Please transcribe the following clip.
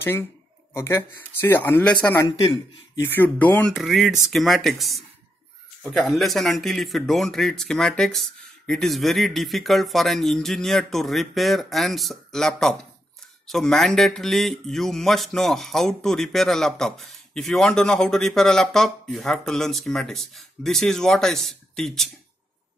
Okay, see, unless and until if you don't read schematics, okay, unless and until if you don't read schematics, it is very difficult for an engineer to repair an laptop. So mandatorily you must know how to repair a laptop. If you want to know how to repair a laptop, you have to learn schematics. This is what I teach.